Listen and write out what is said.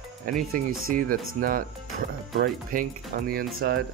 Anything you see that's not bright pink on the inside,